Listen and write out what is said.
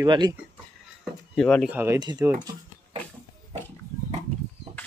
ये वाली खा गई थी तो।